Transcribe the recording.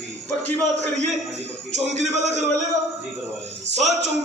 पक्की बात करिए, चौंकी पहले करवा लेगा जी, करवा लेंगे। सात चौंकी।